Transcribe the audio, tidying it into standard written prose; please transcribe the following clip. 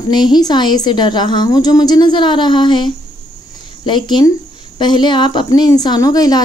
अपने ही साये से डर रहा हूँ जो मुझे नज़र आ रहा है। लेकिन पहले आप अपने इंसानों का इलाज।